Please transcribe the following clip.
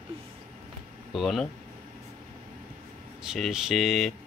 그거는 70.